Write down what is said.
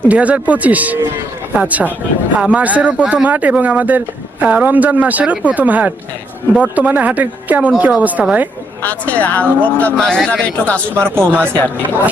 2025। আচ্ছা, মার্চেরও প্রথম হাট এবং আমাদের রমজান মাসেরও প্রথম হাট। বর্তমানে হাটের কেমন কি অবস্থা ভাই? আছে, আর রমজান মাস হিসাবে একটু কাস্টমার কম আছে আর কি।